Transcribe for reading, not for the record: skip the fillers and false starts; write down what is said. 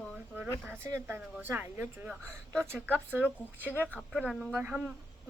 법으로 다스렸다는 것을 알려줘요. 또 죗값으로 곡식을 갚으라는 걸.